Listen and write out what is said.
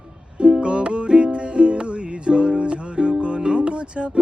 কবরীতে ওই ঝরো ঝরো কনক।